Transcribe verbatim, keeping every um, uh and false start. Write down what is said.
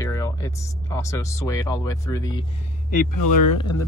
It's also suede all the way through the A-pillar and the